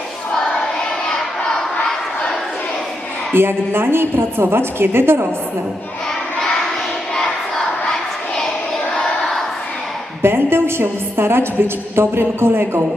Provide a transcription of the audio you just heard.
Jak dla niej pracować, kiedy dorosnę. Będę się starać być dobrym kolegą.